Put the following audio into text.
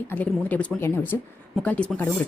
അതിലേക്ക് 3 table spoon എണ്ണ ഒഴിച്ച് 3/4 ടീസ്പൂൺ കടുകും.